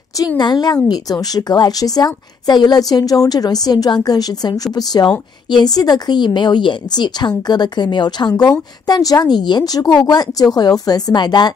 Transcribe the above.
俊男靓女总是格外吃香。在娱乐圈中，这种现状更是层出不穷。演戏的可以没有演技，唱歌的可以没有唱功，但只要你颜值过关，就会有粉丝买单。